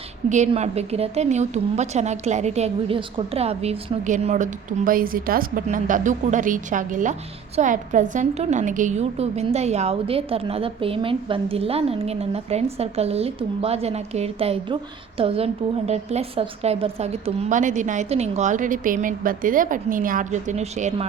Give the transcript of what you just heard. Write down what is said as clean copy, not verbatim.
Gain ಮಾಡಬೇಕಿರತ್ತೆ. ನೀವು ತುಂಬ ಚೆನ್ನಾಗಿ ಕ್ಲಾರಿಟಿಯಾಗಿ ವೀಡಿಯೋಸ್ ಕೊಟ್ಟರೆ ಆ ವ್ಯೂಸ್ನು ಗೇನ್ ಮಾಡೋದು ತುಂಬ easy task. But ನಂದು ಅದು ಕೂಡ ರೀಚ್ ಆಗಿಲ್ಲ. So at present ನನಗೆ ಯೂಟ್ಯೂಬಿಂದ ಯಾವುದೇ ಥರನಾದ ಪೇಮೆಂಟ್ ಬಂದಿಲ್ಲ. ನನಗೆ ನನ್ನ ಫ್ರೆಂಡ್ಸ್ ಸರ್ಕಲಲ್ಲಿ ತುಂಬ ಜನ ಕೇಳ್ತಾಯಿದ್ರು, 1200+ ಸಬ್ಸ್ಕ್ರೈಬರ್ಸ್ ಆಗಿ ತುಂಬಾ ದಿನ ಆಯಿತು, ನಿಂಗೆ ಆಲ್ರೆಡಿ ಪೇಮೆಂಟ್ ಬರ್ತಿದೆ, ಬಟ್ ನೀನು ಯಾರ ಜೊತೆಯೂ ಶೇರ್.